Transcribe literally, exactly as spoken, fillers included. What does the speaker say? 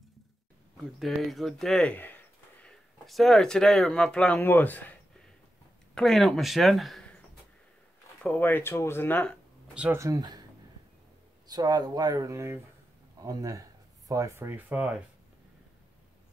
Good day, good day. So today my plan was clean up my shed, put away tools and that, so I can sort out the wiring loom on the five three five.